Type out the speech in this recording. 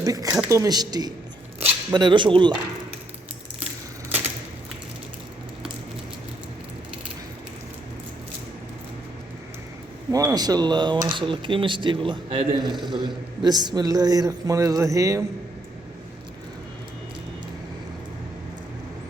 বিখ্যাত মিষ্টি মানে রসগোল্লা। মাশাল্লাহ মাশাল্লাহ, কি মিষ্টি এগুলা। বিসমিল্লাহির রহমানির রহিম।